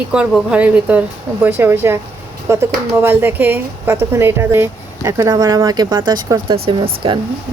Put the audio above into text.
কি করবো ঘরের ভিতর বসে বসে কতক্ষণ মোবাইল দেখে, কতক্ষণ এটা দেয়। এখন আবার আমাকে বাতাস করতেছে মুস্কান।